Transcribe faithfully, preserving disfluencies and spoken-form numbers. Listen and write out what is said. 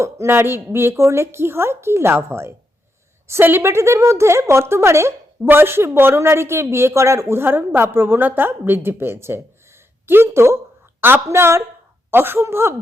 নারী বিয়ে করলে কি হয়, কি লাভ হয়? সেলিব্রিটিদের মধ্যে বর্তমানে বয়সে বড় নারীকে বিয়ে করার উদাহরণ বা প্রবণতা বৃদ্ধি পেয়েছে, কিন্তু আপনার অসম্ভব।